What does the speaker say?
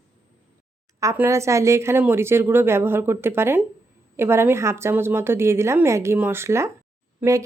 আপনারা চাইলে এখানে মরিচের গুঁড়ো ব্যবহার করতে পারেন। এবার আমি হাফ চামচ মতো দিয়ে দিলাম ম্যাগি মশলা। ম্যাগি।